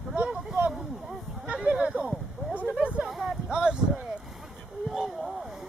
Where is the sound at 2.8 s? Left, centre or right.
Right.